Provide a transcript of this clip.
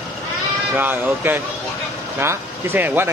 Rồi ok. Đó, chiếc xe này quá.